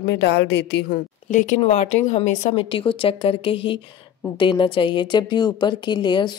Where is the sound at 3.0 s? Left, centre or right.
Left.